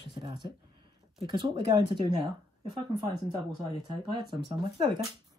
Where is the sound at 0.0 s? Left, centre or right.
Centre.